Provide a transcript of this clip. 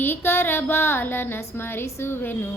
ಭೀಕರ ಬಾಲನ ಸ್ಮರಿಸುವೆನು.